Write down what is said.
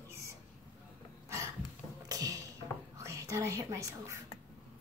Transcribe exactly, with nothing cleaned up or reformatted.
Okay. Okay, I thought I hit myself.